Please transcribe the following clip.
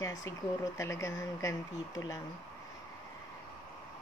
Kaya siguro talagang hanggang dito lang.